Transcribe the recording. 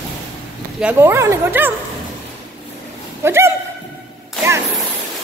You gotta go around and go jump. Go jump. Yeah.